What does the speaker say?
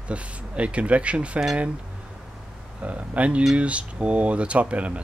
A convection fan, unused, or the top element.